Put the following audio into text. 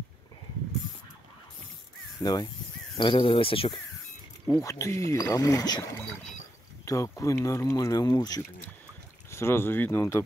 Давай. Давай, давай, давай, сачок. Ух ты, амурчик. Такой нормальный амурчик. Сразу видно, он такой.